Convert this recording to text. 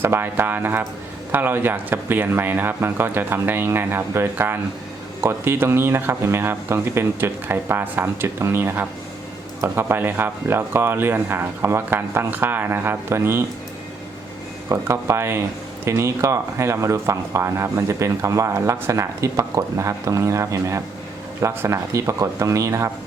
สบายตานะครับ ถ้าเราอยากจะเปลี่ยนใหม่นะครับ มันก็จะทำได้ง่ายๆนะครับ โดยการกดที่ตรงนี้นะครับเห็นไหมครับ ตรงที่เป็นจุดไข่ปลา 3 จุดตรงนี้นะครับ กดเข้าไปเลยครับ แล้วก็เลื่อนหาคำว่าการตั้งค่านะครับ ตัวนี้ กดเข้าไป ทีนี้ก็ให้เรามาดูฝั่งขวานะครับ มันจะเป็นคำว่าลักษณะที่ปรากฏนะครับ ตรงนี้นะครับเห็นไหมครับ ลักษณะที่ปรากฏตรงนี้นะครับ